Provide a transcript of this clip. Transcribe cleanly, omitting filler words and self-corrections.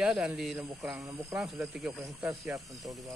Dan di Lembu Kerang. Lembu Kerang sudah 30 hektar siap untuk dibangun.